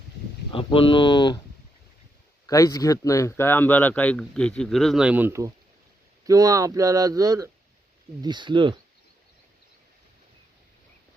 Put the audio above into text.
आपण काहीच घेत नाही, काय आंब्याला काही घ्यायची गरज नाही म्हणतो, किंवा आपल्याला जर दिसलं.